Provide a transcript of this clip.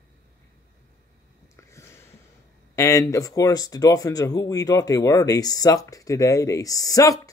And, of course, the Dolphins are who we thought they were. They sucked today. They sucked.